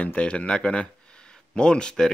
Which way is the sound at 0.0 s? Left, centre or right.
Left.